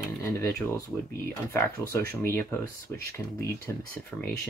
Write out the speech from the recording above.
Individuals would be unfactual social media posts, which can lead to misinformation.